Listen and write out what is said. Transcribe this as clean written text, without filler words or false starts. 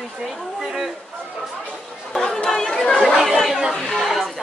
いていってる。